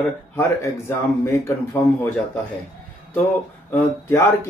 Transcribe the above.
हर exam में confirm हो जाता है। तो तैयार।